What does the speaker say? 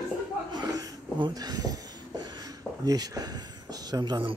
Вот. Здесь с Рамзаном.